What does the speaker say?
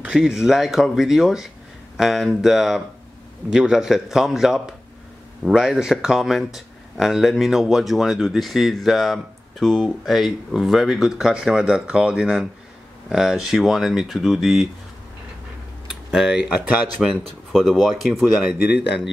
Please like our videos and give us a thumbs up, write us a comment, and let me know what you want to do. This is to a very good customer that called in, and she wanted me to do the attachment for the walking foot, and I did it, and